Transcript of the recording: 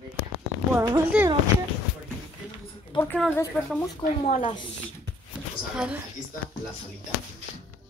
Bueno, no es de noche, porque nos despertamos como a las... O sea, aquí está la salita.